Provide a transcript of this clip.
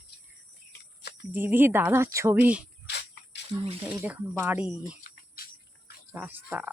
দিদি দাদার ছবি। এই দেখুন বাড়ি, রাস্তা।